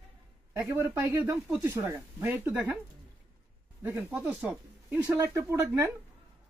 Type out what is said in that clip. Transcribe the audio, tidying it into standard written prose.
একেবারে পাইকারি দাম 2500 টাকা। ভাই একটু দেখেন, দেখেন কত সফট। ইনশাল্লাহ একটা প্রোডাক্ট নেন।